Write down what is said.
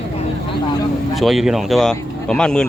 สวยอยู่พี่น้องแต่ว่าประมาณหมื่น